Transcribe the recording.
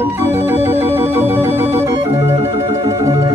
(no speech)